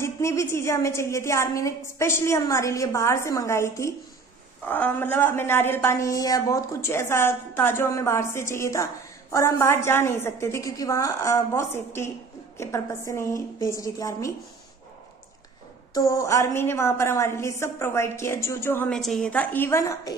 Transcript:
जितनी भी चीज़ें हमें चाहिए थी आर्मी ने स्पेशली हमारे लिए बाहर से मंगाई थी। मतलब हमें नारियल पानी या बहुत कुछ ऐसा था जो हमें बाहर से चाहिए था और हम बाहर जा नहीं सकते थे क्योंकि वहाँ बहुत सेफ्टी के पर्पज से नहीं भेज रही थी आर्मी। तो आर्मी ने वहाँ पर हमारे लिए सब प्रोवाइड किया जो जो हमें चाहिए था। इवन।